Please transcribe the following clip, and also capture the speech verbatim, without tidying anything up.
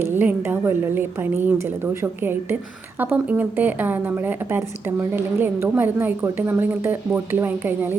എല്ലാം ഉണ്ടാവുമല്ലോ അല്ലേ, പനിയും ജലദോഷമൊക്കെ ആയിട്ട്. അപ്പം ഇങ്ങനത്തെ നമ്മുടെ പാരസെറ്റമോളിൻ്റെ അല്ലെങ്കിൽ എന്തോ മരുന്നായിക്കോട്ടെ, നമ്മളിങ്ങനത്തെ ബോട്ടിൽ വാങ്ങിക്കഴിഞ്ഞാൽ.